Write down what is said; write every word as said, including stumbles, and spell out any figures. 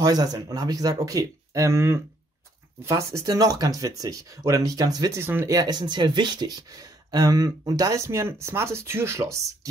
Häuser sind. Und da habe ich gesagt, okay, ähm, was ist denn noch ganz witzig? Oder nicht ganz witzig, sondern eher essentiell wichtig. Ähm, und da ist mir ein smartes Türschloss.